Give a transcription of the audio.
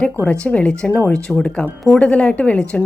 കുറച്ച് വെളിച്ചെണ്ണ ഒഴിച്ചു കൊടുക്കാം. കൂടുതലായിട്ട് വെളിച്ചെണ്ണ